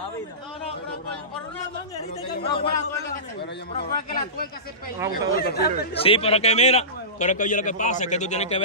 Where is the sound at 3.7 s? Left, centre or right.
Left.